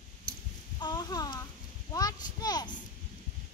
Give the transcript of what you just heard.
Uh-huh. Watch this.